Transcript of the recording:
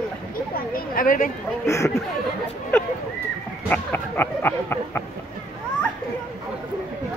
A ver, ven.